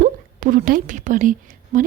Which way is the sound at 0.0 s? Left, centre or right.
Right.